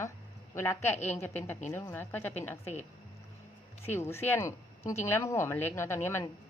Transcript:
เวลาแกะเองจะเป็นแบบนี้นะลูกนะก็จะเป็นอักเสบ สิวเสี้ยนจริง ๆ แล้วหัวมันเล็กเนาะตอนนี้มัน